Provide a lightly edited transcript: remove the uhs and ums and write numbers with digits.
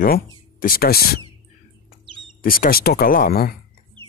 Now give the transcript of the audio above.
These guys talk a lot, man.